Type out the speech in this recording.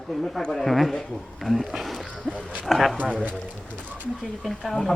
ใช่ไหมอันนี้ ชัดมากเลย เมื่อกี้จะเป็น91